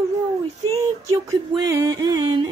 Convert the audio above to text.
Really think you could win?